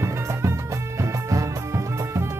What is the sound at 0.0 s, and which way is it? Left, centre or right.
Music, right.